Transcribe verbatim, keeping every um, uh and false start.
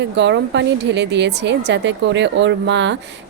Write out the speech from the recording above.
গরম পানি ঢেলে দিয়েছে, যাতে করে ওর মা।